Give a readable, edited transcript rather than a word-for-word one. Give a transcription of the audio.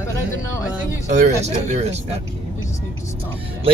But I don't know. I think you Oh, there is. Yeah, there is. Yeah. You just need to stop. Yeah.